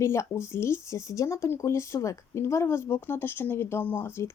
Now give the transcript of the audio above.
Біля узлісся сидів на пеньку лісовик. Він вирвав з блокнота ще невідомо звідки.